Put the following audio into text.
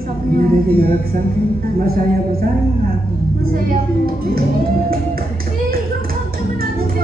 Hindi na kinaragsak. Masaya, masaya ako. Masaya po. Eh, group hug naman natin.